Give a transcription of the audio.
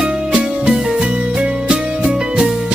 (no speech)